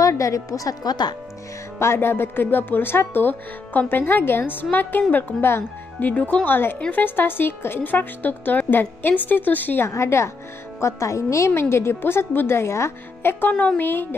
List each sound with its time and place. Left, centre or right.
0.0 s a woman's voice: left
1.8 s speech: left
9.8 s a woman's voice: left
13.5 s speech: left